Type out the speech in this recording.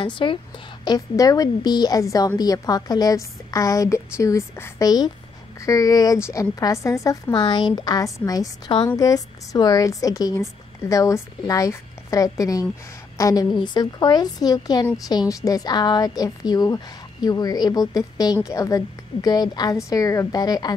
Answer. If there would be a zombie apocalypse, I'd choose faith, courage, and presence of mind as my strongest swords against those life-threatening enemies. Of course, you can change this out if you were able to think of a good answer or a better